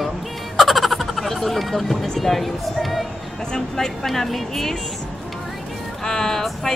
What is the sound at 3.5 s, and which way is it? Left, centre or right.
Speech, centre.